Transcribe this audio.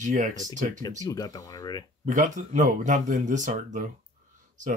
GX Tag Teams. I think we got that one already. We got the... No, not in this art, though. So.